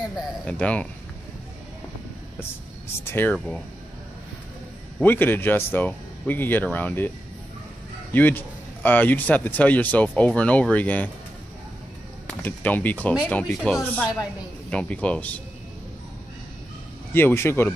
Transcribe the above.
I don't. It's terrible. We could adjust though. We can get around it. You just have to tell yourself over and over again. Don't be close. Don't be Maybe we should go to close. Bye Bye Baby. Don't be close. Yeah, we should go to.